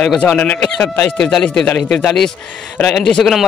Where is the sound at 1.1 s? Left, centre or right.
Centre.